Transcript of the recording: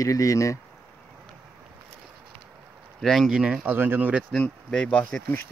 İriliğini, rengini az önce Nurettin Bey bahsetmişti.